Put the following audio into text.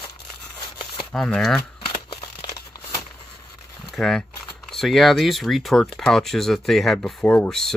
On there. Okay. So yeah, these retort pouches that they had before were